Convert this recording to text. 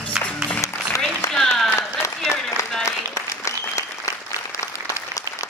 Great job. Let's hear it, everybody.